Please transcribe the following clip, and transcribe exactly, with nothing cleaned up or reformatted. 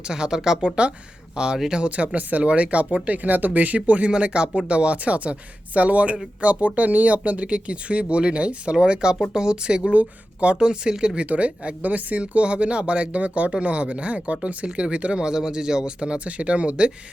হচ্ছে হাতার কাপড়টা, আর এটা হচ্ছে আপনার সালোয়ারের কাপড়টা। এখানে এত বেশি পরিমাণে কাপড় দেওয়া আছে। আচ্ছা, সালোয়ারের কাপড়টা নিয়ে আপনাদেরকে কিছুই বলি নাই। সালোয়ারের কাপড়টা হচ্ছে এগুলো কটন সিল্কের ভিতরে, একদমই সিল্কও হবে না, আবার একদমই কটনও হবে না। হ্যাঁ, কটন সিল্কের ভিতরে মাঝামাঝি যে অবস্থান আছে সেটার মধ্যে।